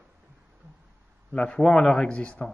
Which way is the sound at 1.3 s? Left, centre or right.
Centre.